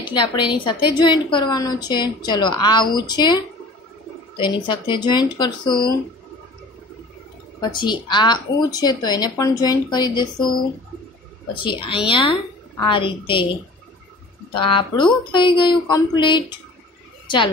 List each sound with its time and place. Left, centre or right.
0.1 s speech: centre
4.4 s speech: centre
7.7 s speech: centre
11.6 s speech: centre
14.5 s speech: centre